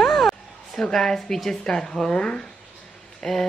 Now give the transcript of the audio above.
So guys, we just got home and